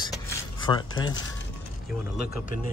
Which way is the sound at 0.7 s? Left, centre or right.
Centre.